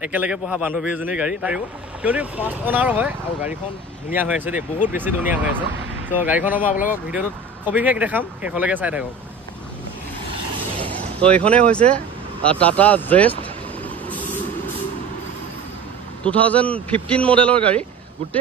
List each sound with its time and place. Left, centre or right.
0.0 s speech: centre
6.7 s speech: left
7.1 s speech: centre
10.9 s speech: centre
12.4 s vehicle: centre
16.3 s speech: centre